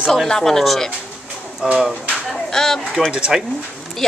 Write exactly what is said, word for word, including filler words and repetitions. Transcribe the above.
Called Lab on a Chip. Uh, Um, going to Titan? Yeah.